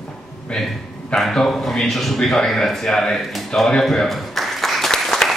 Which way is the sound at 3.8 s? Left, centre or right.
Centre.